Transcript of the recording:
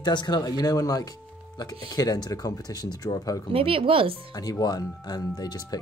It does kind of like, you know when like a kid entered a competition to draw a Pokémon. Maybe it was. And he won, and they just picked